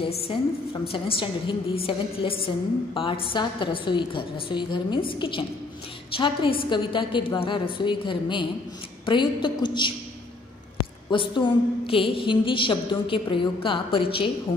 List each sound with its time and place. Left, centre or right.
0.0 s a woman's voice: centre
11.1 s a woman's voice: centre